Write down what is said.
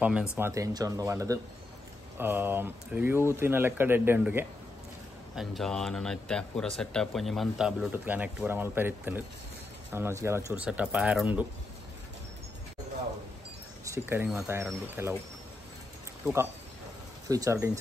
Performance ಮಾತ ಎಂಚ ಉಂಡು ಪಂಡದು ರಿವ್ಯೂ ತಿನ್ನ ಲೆಕ್ಕ ಎಡ್ಡೆ ಉಂಡುಗೆ. ಅಂಚ ನನ್ನ ಇತ್ತೆ ಪೂರ ಸೆಟಪ್ ಒಂಜಿ ಮಂತ ಬ್ಲೂಟೂತ್ ಕನೆಕ್ಟ್ ಪೂರ ಮಲ್ಪೆರಿತ್ತುಂಡು. ನನ್ನ ಕೆಲವು ಚೂರು ಸೆಟಪ್ ಆಯರುಂಡು, ಸ್ಟಿಕ್ಕರಿಂಗ್ ಮಾತ ಆಯರುಂಡು ಕೆಲವು ತೂಕ ಫ್ಯೂಚರ್.